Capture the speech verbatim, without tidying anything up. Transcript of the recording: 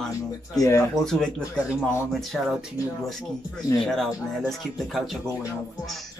Yeah. I've also worked with Karim Mohammed. Shout out to you, Broski. Yeah. Shout out, man. Let's keep the culture going on.